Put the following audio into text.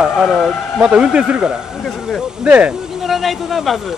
また運転するから。運転するね。で、普通に乗らないとな、まず。